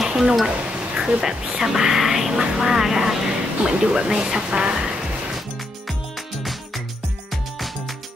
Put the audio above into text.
ให้นวดคือแบบสบายมากๆอะเหมือนอยู่แบบในสปา